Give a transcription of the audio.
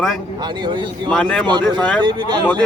हानी होईल किंवा माननीय मोदी साहेब, मोदी.